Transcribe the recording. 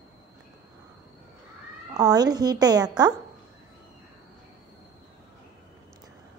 Oil heat అయ్యాక.